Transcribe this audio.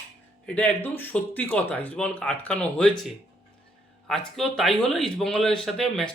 এটা একদম সত্যি কথা, ইস্টবেঙ্গলকে আটকানো হয়েছে। আজকেও তাই হলো, ইস্টবেঙ্গলের সাথে ম্যাচ।